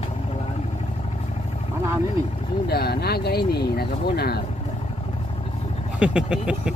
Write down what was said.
Mana ini? Sudah, naga ini, naga bonar.